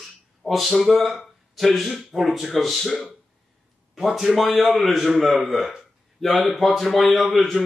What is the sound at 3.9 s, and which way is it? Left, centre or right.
A man's voice, centre.